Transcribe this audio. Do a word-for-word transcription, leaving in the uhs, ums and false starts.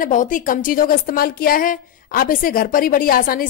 बहुत ही कम चीजों का इस्तेमाल किया है। आप इसे घर पर ही बड़ी आसानी।